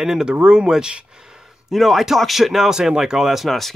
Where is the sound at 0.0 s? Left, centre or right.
Centre.